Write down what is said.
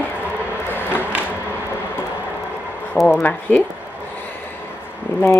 For Matthew. We made.